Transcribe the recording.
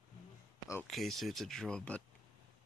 Okay, so it's a draw, but